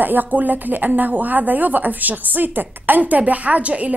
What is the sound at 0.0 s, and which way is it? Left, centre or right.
A woman's voice, right.